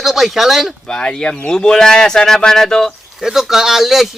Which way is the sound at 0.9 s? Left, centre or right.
Centre.